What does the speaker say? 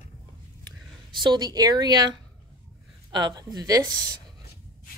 So the area of this